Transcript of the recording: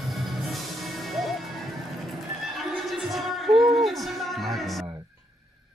My God.